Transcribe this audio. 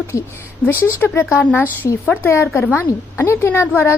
વિશિષ્ટ પ્રકારના શ્રીફળ તૈયાર કરવાની અને તેના દ્વારા.